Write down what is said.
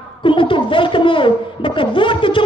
Kum uto u volcano ba ka vote ka jong.